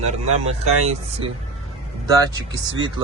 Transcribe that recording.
На механіці, датчики світла.